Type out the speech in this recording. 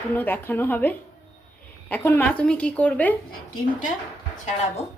দেখানো হবে। এখন মা তুমি কি করবে? ডিমটা ছাড়াবো।